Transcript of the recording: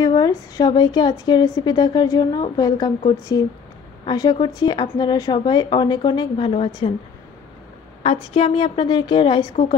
Viewers, সবাইকে আজকের recipe দেখার জন্য welcome করছি। আশা করছি আপনারা সবাই অনেক অনেক ভালো আছেন। আজকে আমি আপনাদেরকে রাইস কুকার।